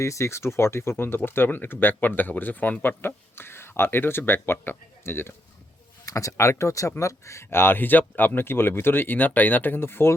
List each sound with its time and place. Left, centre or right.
0.0 s speech: left
6.1 s speech: left